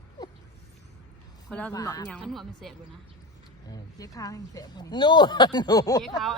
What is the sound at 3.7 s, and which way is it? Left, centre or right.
Speech, centre.